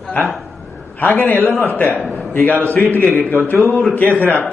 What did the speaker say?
ಹಾಗೇನೆ ಎಲ್ಲನೂ ಅಷ್ಟೇ. ಈಗ ಅದು ಸ್ವೀಟ್ಗೆ ಗಿಟ್ಗೆ ಒಂಚೂರು ಕೇಸರಿ ಹಾಕ್ತಾರೆ.